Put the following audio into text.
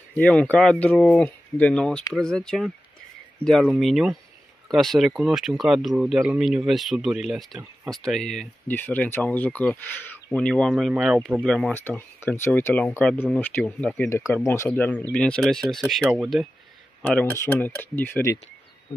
E un cadru de 19 de aluminiu. Ca să recunoști un cadru de aluminiu, vezi sudurile astea. Asta e diferența. Am văzut că unii oameni mai au problema asta. Când se uită la un cadru, nu știu dacă e de carbon sau de aluminiu. Bineînțeles, el se și aude. Are un sunet diferit.